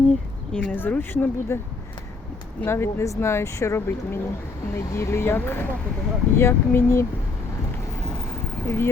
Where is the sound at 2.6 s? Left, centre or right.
Left.